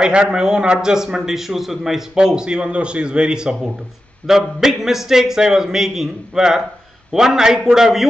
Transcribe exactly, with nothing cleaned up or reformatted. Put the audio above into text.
I had my own adjustment issues with my spouse, even though she is very supportive. The big mistakes I was making were, one, I could have used